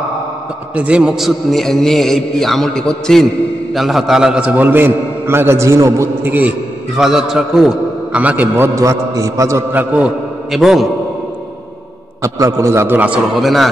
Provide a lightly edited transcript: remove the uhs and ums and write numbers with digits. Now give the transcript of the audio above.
আপনি যে মকসুদ নিয়ে এই আমলটি করছেন, আল্লাহ তাআলার কাছে বলবেন, আমাকে জিন ও ভূত থেকে হেফাজত রাখো, আমাকে বদদোয়া থেকে হেফাজত রাখো, এবং আপনার কোনো জাদুর আসর হবে না।